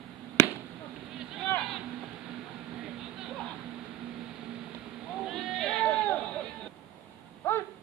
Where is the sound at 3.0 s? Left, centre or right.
Centre.